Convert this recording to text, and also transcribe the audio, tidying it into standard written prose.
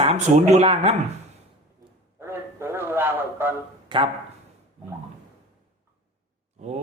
30อยู่ล่างน้ เลยลงล่างไว้ก่อน ำครับ โอ้